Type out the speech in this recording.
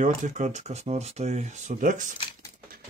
Bijoti, kad kas nors tai sudegs.